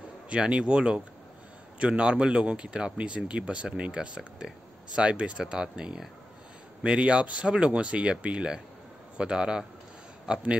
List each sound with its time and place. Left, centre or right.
0.3 s speech: right